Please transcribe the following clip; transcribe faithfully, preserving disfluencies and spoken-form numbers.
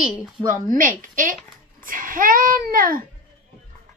We will make it ten.